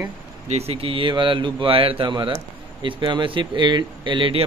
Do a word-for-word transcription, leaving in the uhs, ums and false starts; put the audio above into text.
जैसे कि ये वाला लूप वायर था हमारा, इस पर हमें सिर्फ L E D.